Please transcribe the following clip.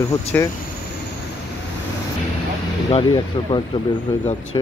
হচ্ছে গাড়ি একটার পর একটা বের হয়ে যাচ্ছে।